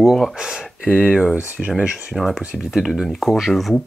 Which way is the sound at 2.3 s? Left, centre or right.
Centre.